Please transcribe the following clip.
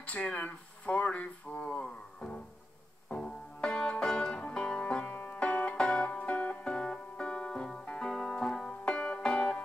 1944.